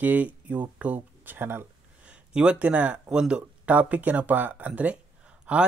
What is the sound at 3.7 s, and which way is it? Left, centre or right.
Speech, right.